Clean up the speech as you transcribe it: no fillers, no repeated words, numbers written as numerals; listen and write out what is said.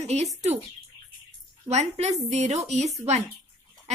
Is 2. 1 plus 0 is 1.